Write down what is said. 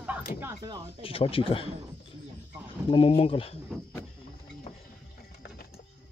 Chỉ cho chỉ cả. Nó mong mong cái là.